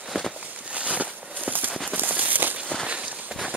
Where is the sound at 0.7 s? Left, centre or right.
Right.